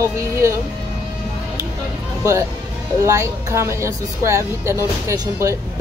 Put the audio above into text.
Over here. But like, comment, and subscribe. Hit that notification button.